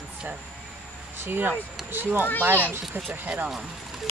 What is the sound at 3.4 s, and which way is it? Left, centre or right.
Speech, centre.